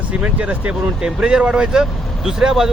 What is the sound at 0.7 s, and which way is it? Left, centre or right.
Speech, centre.